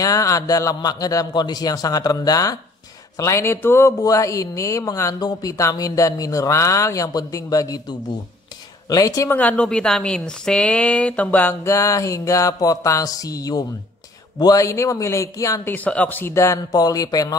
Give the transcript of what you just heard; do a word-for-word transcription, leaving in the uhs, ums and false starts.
Ada lemaknya dalam kondisi yang sangat rendah. Selain itu, buah ini mengandung vitamin dan mineral yang penting bagi tubuh. Leci mengandung vitamin C, tembaga, hingga potasium. Buah ini memiliki antioksidan polifenol.